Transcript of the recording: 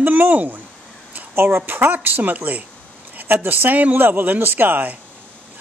The moon are approximately at the same level in the sky.